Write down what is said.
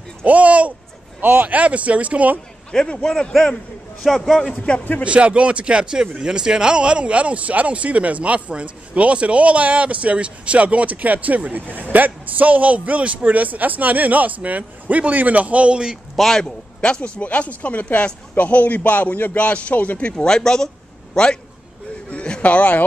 All our adversaries, come on. Every one of them shall go into captivity. Shall go into captivity. You understand? I don't see them as my friends. The Lord said all our adversaries shall go into captivity. That Soho village spirit, that's not in us, man. We believe in the Holy Bible. That's what's coming to pass, the Holy Bible, and your God's chosen people, right, brother? Right? All right.